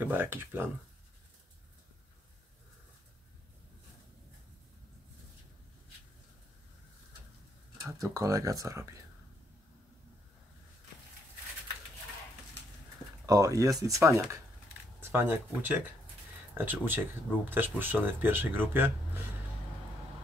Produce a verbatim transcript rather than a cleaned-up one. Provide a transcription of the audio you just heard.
Chyba jakiś plan. A tu kolega co robi? O, jest i cwaniak. Cwaniak uciekł. Znaczy uciekł, był też puszczony w pierwszej grupie.